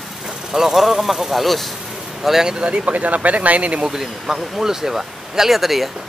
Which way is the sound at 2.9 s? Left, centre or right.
Right.